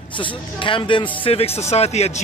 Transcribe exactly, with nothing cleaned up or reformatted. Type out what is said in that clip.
Camden Civic Society at